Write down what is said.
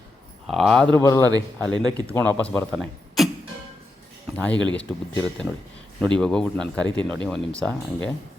ಆದರೂ ಬರಲ್ಲ ರೀ, ಅಲ್ಲಿಂದ ಕಿತ್ಕೊಂಡು ವಾಪಸ್ ಬರ್ತಾನೆ. ನಾಯಿಗಳಿಗೆ ಎಷ್ಟು ಬುದ್ಧಿ ಇರುತ್ತೆ ನೋಡಿ. ನೋಡಿ, ಇವಾಗ ಹೋಗ್ಬಿಟ್ಟು ನಾನು ಕರಿತೀನಿ ನೋಡಿ ಒಂದು ನಿಮಿಷ ಹಂಗೆ.